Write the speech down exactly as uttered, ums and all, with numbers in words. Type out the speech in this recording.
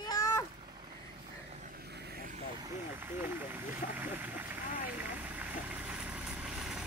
Hasta el fin, el tío entendió. Ay, no.